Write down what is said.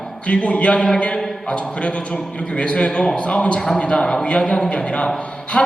그리고 이야기하길 아, 저 그래도 좀 이렇게 왜소해도 싸움은 잘합니다 라고 이야기하는 게 아니라.